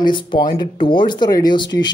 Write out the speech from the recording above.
Is pointed towards the radio station.